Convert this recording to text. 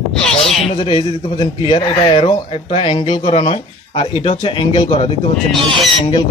Arrow চিহ্ন যেটা এই যে দেখতে পাচ্ছেন ক্লিয়ার, এটা অ্যারো একটা অ্যাঙ্গেল করা নয়, আর এটা হচ্ছে অ্যাঙ্গেল করা, দেখতে পাচ্ছেন অ্যাঙ্গেল।